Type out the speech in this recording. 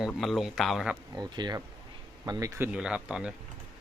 มันลงกาวนะครับ โอเคครับ มันไม่ขึ้นอยู่แล้วครับ ตอนนี้